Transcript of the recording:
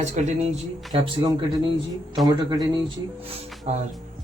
কেটে নিয়েছি, ক্যাপসিকাম কেটে নিয়েছি, টমেটো কেটে নিয়েছি, আর